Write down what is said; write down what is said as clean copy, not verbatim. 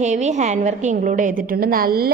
Heavy hand work include ചെയ്തിട്ടുണ്ട്. നല്ല